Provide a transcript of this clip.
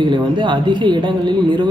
வந்து அதிக இடங்களில் நிறுவ.